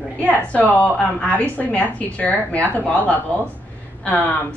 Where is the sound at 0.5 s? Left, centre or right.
Centre.